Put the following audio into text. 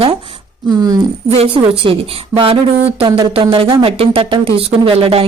వేసి వచ్చేది. బాలుడు తొందర తొందరగా మట్టిని తట్టలు తీసుకుని వెళ్ళడానికి.